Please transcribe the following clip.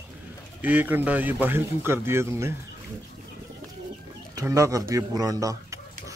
एक अंडा ये बाहर क्यों कर दिया तुमने? ठंडा कर दिया पूरा अंडा।